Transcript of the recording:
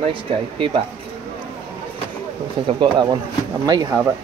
Nice guy, Payback. I don't think I've got that one. I might have it.